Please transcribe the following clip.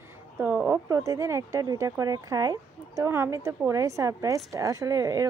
তো ও প্রতিদিন একটা দুইটা করে খায়। তো আমি তো পুরাই সারপ্রাইজড আসলে।